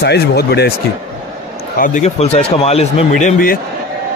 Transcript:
Size बहुत बढ़िया है इसकी, आप देखिए फुल साइज का माल, इसमें मीडियम भी है।